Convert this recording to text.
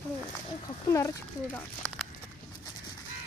புழு, கப்பு நிறைச்சி புழு தான்.